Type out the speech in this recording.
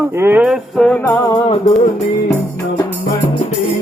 యేసునాథుని నమ్మండి.